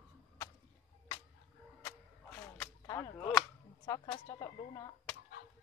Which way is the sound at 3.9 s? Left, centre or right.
Centre.